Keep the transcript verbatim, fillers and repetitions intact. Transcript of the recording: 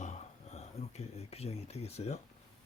아, 이렇게 규정이 되겠어요.